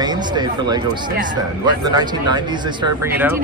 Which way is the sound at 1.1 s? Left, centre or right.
Right.